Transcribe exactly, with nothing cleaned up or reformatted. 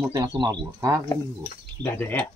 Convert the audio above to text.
Tengah sumabua. Kagum. Dah ada ya.